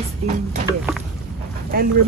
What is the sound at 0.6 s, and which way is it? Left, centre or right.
Boat, centre.